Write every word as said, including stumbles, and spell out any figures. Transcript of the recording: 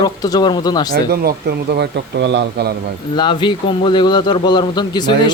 রক্ত জবার মতন আসছে, একদম রক্তের মতো ভাই, টকটকা লাল কালার ভাই। লাভি কম্বল এগুলো তো আর বলার মতন কিছু নেই।